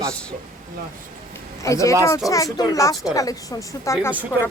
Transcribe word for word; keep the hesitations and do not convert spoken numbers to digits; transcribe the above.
এই যে এটা হচ্ছে একদম লাস্ট কালেকশন, সুতার কাজ করা।